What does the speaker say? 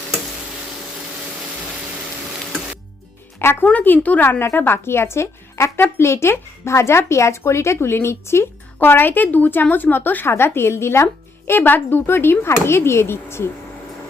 এখনও কিন্তু রান্নাটা বাকি আছে। একটা প্লেটে ভাজা পেঁয়াজ কলিটা তুলে নিচ্ছি। কড়াইতে 2 চামচ মতো সাদা তেল দিলাম। এবার দুটো ডিম ফাটিয়ে দিয়ে দিচ্ছি।